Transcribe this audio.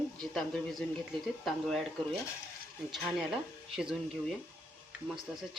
जे तांदूळ भिजवून घेतले होते तांदूळ ॲड करूया आणि छान याला शिजवून घेऊया मस्त असं.